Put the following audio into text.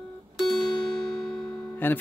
And if